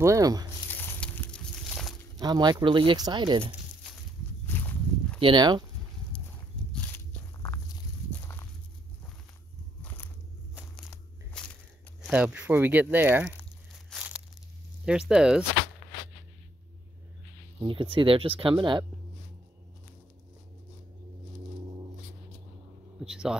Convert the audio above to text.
Bloom. I'm like really excited, you know? So before we get there, there's those. And you can see they're just coming up, which is awesome.